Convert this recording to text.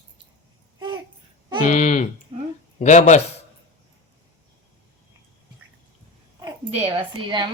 ग बस. देवा श्रीराम.